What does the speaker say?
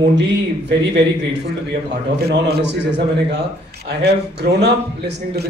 Only very very grateful to be a part of. In all honesty, जैसा मैंने कहा, I have grown up listening to this.